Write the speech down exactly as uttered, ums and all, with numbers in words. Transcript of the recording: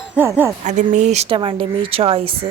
అది మీ ఇష్టం అండి, మీ చాయిస్.